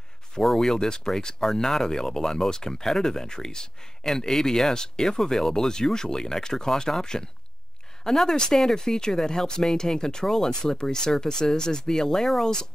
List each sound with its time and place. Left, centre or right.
0.4 s speech: centre